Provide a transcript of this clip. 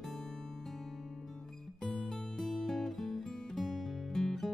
(no speech)